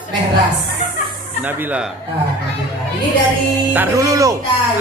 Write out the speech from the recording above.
Mehras. Nabila. Ah, Nabila. Ini dari Ntar dulu lo.